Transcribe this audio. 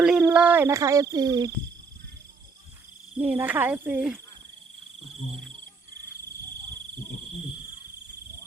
รินทร์เลยนะคะ FC นี่นะคะ FC